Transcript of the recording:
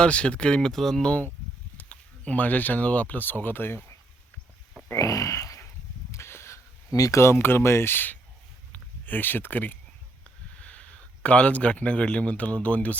शेतकरी मित्रांनो, माझ्या चॅनलवर आपलं स्वागत आहे. मी कळमकर महेश, एक शेतकरी. कालच घटना घडली मित्रांनो, 2 दिवस.